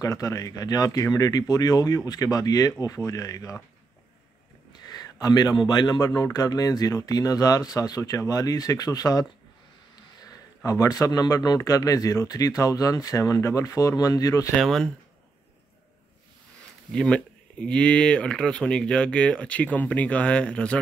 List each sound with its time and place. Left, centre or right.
0.0 s a man's voice: left
4.8 s speech: left
6.3 s a man's voice: left
10.2 s a man's voice: left
14.5 s speech: centre
16.9 s speech: centre